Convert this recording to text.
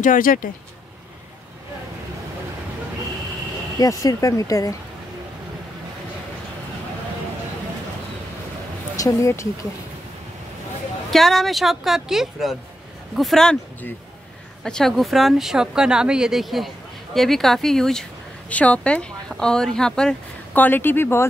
Georgette है, ये 80 रुपये मीटर है। चलिए ठीक है। क्या नाम है शॉप का आपकी? गुफरान। गुफरान जी। अच्छा, गुफरान शॉप का नाम है। ये देखिए, ये भी काफ़ी ह्यूज शॉप है और यहाँ पर क्वालिटी भी बहुत।